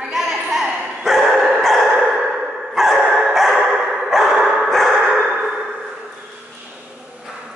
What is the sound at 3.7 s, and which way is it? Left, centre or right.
Dog, centre.